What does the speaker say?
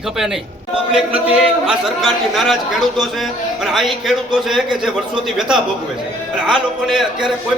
ખપે નહીં. પબ્લિક નથી, આ સરકારથી નારાજ ખેડૂતો છે અને આ એ ખેડૂતો છે કે જે વર્ષોથી વ્યથા ભોગવે છે અને આ લોકોને અત્યારે કોઈ.